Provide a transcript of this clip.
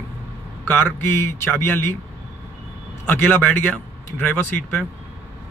Car की चाबियां ली, अकेला बैठ गया ड्राइवर सीट पे।